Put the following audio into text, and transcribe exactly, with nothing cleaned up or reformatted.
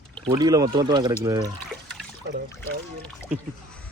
பொடியில் மொத்த மொத்தமாக கிடக்குது.